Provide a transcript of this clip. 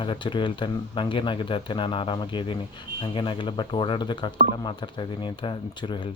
ಆಗ ಚಿರು ಹೇಳ್ತಾನೆ, ನನಗೇನಾಗಿದೆ ಅತ್ತೆ, ನಾನು ಆರಾಮಾಗಿ ಇದ್ದೀನಿ, ನನಗೇನಾಗಿಲ್ಲ, ಬಟ್ ಓಡಾಡೋದಕ್ಕಾಗ್ತಿಲ್ಲ, ಮಾತಾಡ್ತಾ ಇದ್ದೀನಿ ಅಂತ ಚಿರು ಹೇಳ್ತಾನೆ.